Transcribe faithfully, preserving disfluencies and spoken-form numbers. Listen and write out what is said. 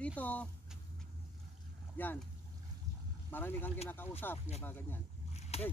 Dito. Yan. Marami kang kinakausap, ya ba ganyan. Okay.